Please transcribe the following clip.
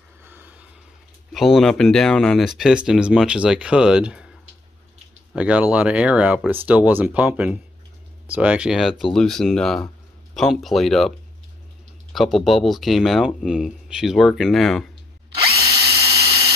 Pulling up and down on this piston as much as I could. I got a lot of air out, but it still wasn't pumping. So I actually had to loosen the pump plate up. A couple bubbles came out and she's working now.